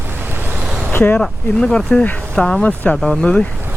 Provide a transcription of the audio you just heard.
കയറാം. ഇന്ന് കുറച്ച് താമസിച്ചാട്ടോ വന്നത്.